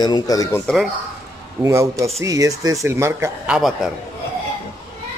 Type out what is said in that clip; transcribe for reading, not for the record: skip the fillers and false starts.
Nunca de encontrar un auto así. Este es el marca Avatar.